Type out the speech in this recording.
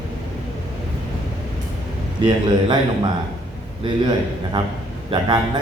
เรียงเลยไล่ลงมา เรื่อยๆนะครับ จากการ